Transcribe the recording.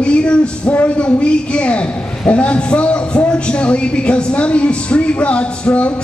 Leaders for the weekend. And unfortunately, because none of you street rod strokes